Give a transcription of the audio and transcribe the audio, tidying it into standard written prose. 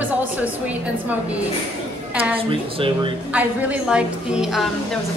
Was also sweet and smoky, and sweet and savory. I really liked the there was a